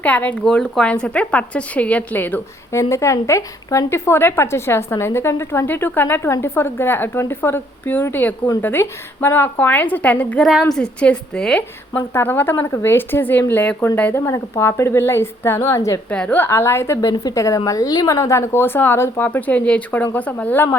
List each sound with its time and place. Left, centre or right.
0.0 s a woman's voice: centre
2.7 s a woman's voice: left; by 10.4 s centre
10.4 s a woman's voice: centre
10.7 s a woman's voice: centre
11.9 s speech: left
14.2 s a woman's voice: left
16.0 s a woman's voice: centre
16.5 s a woman's voice: left
17.0 s a woman's voice: left